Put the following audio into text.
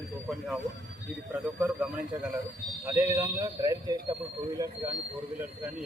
Open కావు. ఇది ప్రతి ఒక్కరు గమనించగలరు. అదేవిధంగా డ్రైవ్ చేసేటప్పుడు టూ వీలర్స్ కానీ ఫోర్ వీలర్స్ కానీ.